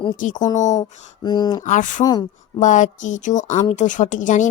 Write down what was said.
কি কোনো আশ্রম বা কিছু, আমি তো সঠিক জানি।